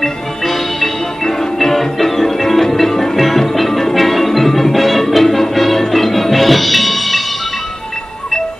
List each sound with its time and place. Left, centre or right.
0.0 s music: centre